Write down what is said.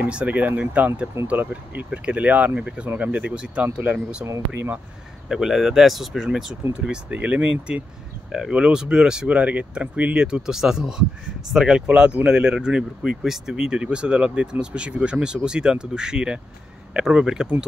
Mi state chiedendo in tanti appunto il perché delle armi, perché sono cambiate così tanto le armi che usavamo prima da quelle di adesso, specialmente sul punto di vista degli elementi. Vi volevo subito rassicurare che tranquilli, è tutto stato stracalcolato. Una delle ragioni per cui questo video di questo update nello specifico ci ha messo così tanto ad uscire è proprio perché appunto